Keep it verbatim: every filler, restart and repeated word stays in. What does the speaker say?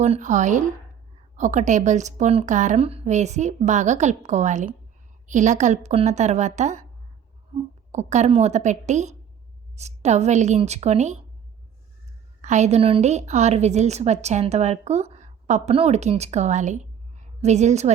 Oil, ఒక table spoon కారం వేసి బాగా కలుపుకోవాలి. ఇలా కలుపుకున్న తర్వాత కుక్కర్ మూత పెట్టి స్టవ్ వెలిగించుకొని ఐదు నుండి ఆరు విజిల్స్ వచ్చేంత వరకు పప్పును ఉడికించుకోవాలి. విజిల్స్.